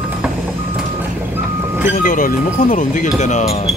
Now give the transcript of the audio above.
기본적으로 리모컨으로 움직일 때는